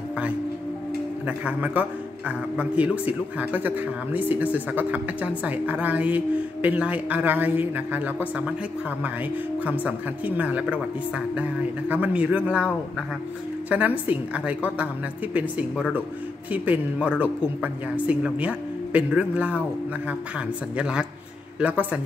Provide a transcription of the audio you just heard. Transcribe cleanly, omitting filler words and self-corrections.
ไป นะคะมันก็ บางทีลูกศิษย์ลูกหาก็จะถามนิสิตนักศึกษาก็ถามอาจารย์ใส่อะไรเป็นลายอะไรนะคะเราก็สามารถให้ความหมายความสำคัญที่มาและประวัติศาสตร์ได้นะคะมันมีเรื่องเล่านะคะฉะนั้นสิ่งอะไรก็ตามนะที่เป็นสิ่งมรดกที่เป็นมรดกภูมิปัญญาสิ่งเหล่านี้เป็นเรื่องเล่านะคะผ่านสัญลักษณ์แล้วก็สัญ